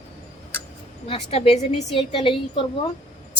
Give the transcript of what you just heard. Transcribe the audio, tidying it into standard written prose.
মাছটা ভেজে নিয়েছি, এই তেলেই করবো।